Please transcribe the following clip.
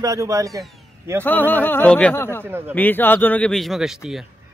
Mobile के ये हो गया बीच, आप दोनों के बीच में कश्ती है।